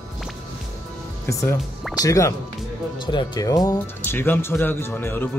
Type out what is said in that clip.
됐어요. 질감 처리할게요. 자, 질감 처리하기 전에 여러분.